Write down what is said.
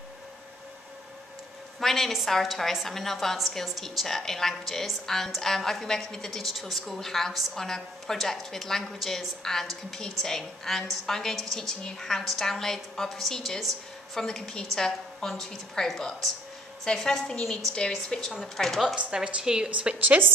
My name is Sarah Torres. I'm an advanced skills teacher in languages, and I've been working with the Digital Schoolhouse on a project with languages and computing, and I'm going to be teaching you how to download our procedures from the computer onto the Probot. So first thing you need to do is switch on the Probot. There are two switches.